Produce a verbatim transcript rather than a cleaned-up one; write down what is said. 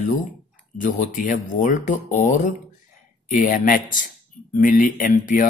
जो होती है वोल्ट और A M H milli ampere.